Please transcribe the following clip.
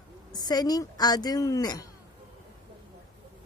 Senin adın ne?